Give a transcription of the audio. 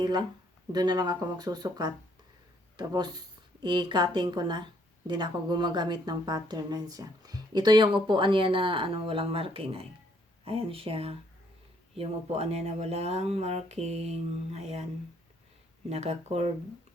Lang. Doon na lang ako magsusukat. Tapos, i-cutting ko na. Hindi na ako gumagamit ng pattern na siya. Ito yung upuan niya na ano, walang marking ay. Ayan siya. Yung upuan niya na walang marking. Ayan. Naka-curve.